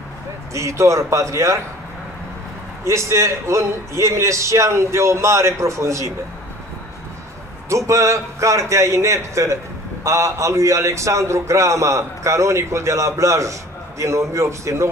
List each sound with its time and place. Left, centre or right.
0.5 s a man's voice: right
2.8 s a man's voice: right
7.7 s a man's voice: right